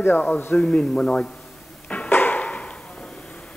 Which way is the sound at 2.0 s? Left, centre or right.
Left.